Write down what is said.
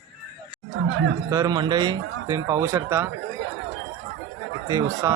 तर मंडळी, तुम्ही पाहू शकता किती उत्साह.